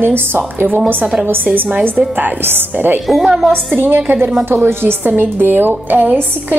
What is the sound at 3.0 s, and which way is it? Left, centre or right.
Speech, centre.